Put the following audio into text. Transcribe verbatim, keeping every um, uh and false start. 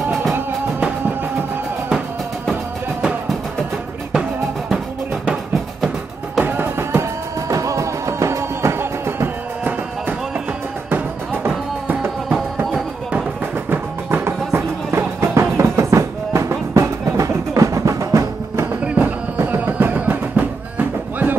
Kita doakan pemimpin kita senantiasa diberi kesehatan, umur yang panjang, sukses, bawa salam yang hadir, harmoni, aman, ramah, unggul dan mandiri. Sandi Raya harmonis, Mandalika bergerak. Terimalah salam dari kami. Kepada